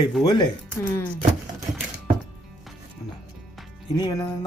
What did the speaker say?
പോവല്ലേ? ഇനി ഇവനെ.